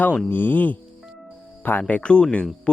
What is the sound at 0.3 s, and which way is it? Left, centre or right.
Speech, left.